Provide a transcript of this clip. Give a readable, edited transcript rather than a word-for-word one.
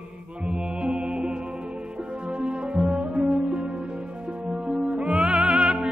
Che.